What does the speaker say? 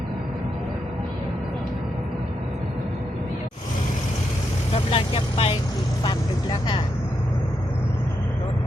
กำลังจะไปอีกฝั่งหนึ่งแล้วค่ะ รถ